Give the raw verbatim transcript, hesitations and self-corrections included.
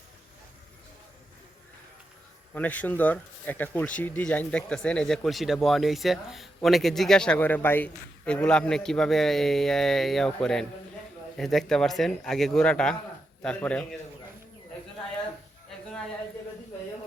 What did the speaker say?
অনেক সুন্দর একটা কলসি ডিজাইন দেখতেছেন। এই যে কলসিটা বয়ানো হয়েছে। অনেকে জিজ্ঞাসা করে, ভাই এগুলো আপনি কিভাবে ইয়ে করেন? এই দেখতে পারছেন আগে গোড়াটা, তারপরে।